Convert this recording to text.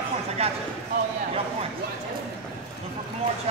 Points, I got you. Oh, yeah. You got points. Look for Kimura.